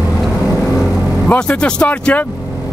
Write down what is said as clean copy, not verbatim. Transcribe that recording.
Was dit een startje?